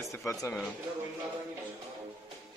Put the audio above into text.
Este fața mea.